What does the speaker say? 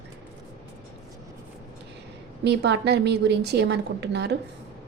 మీ partner మీ గురించి ఏమనుకుంటున్నారు?